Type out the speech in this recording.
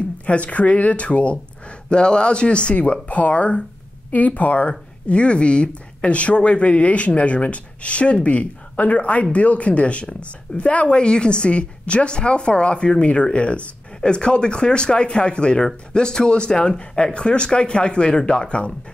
Has created a tool that allows you to see what PAR, EPAR, UV, and shortwave radiation measurements should be under ideal conditions. That way you can see just how far off your meter is. It's called the Clear Sky Calculator. This tool is found at clearskycalculator.com.